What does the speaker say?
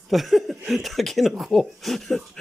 タケノコ。